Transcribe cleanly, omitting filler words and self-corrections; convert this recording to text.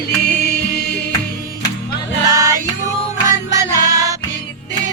Malayo man malapit.